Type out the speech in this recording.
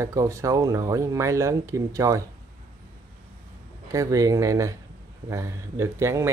Cô số nổi máy lớn kim choi. Cái viền này nè là được tráng men.